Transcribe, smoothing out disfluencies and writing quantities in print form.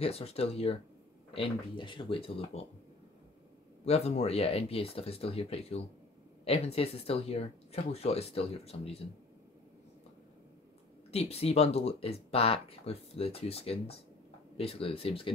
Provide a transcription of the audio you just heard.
Kits are still here. NBA, I should have waited till the bottom. We have the more, yeah, NBA stuff is still here, pretty cool. FNCS is still here. Triple Shot is still here for some reason. Deep Sea Bundle is back with the two skins. Basically the same skin.